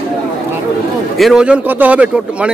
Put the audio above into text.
এর ওজন কত হবে মানে?